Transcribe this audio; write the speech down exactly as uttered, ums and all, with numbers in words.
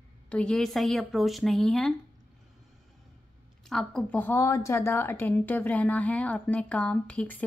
तो ये सही अप्रोच नहीं है। आपको बहुत ज़्यादा अटेंटिव रहना है और अपने काम ठीक से।